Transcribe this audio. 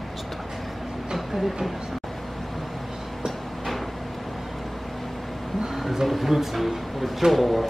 ちょっと待って。実家で来ました。デザートフルーツ、これ今日は。